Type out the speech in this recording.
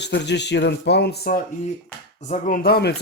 41 poundsa i zaglądamy.